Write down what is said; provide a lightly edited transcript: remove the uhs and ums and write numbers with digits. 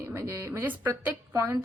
म्हणजे प्रत्येक पॉईंट.